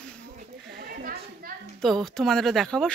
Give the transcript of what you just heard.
তো তোমাদেরও দেখাবো।